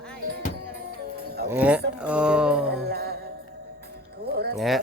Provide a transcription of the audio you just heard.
เนี่ย โอ้ เนี่ย